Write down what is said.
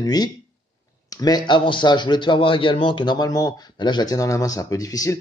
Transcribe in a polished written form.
Nuit. Mais avant ça, je voulais te faire voir également que normalement, là je la tiens dans la main, c'est un peu difficile.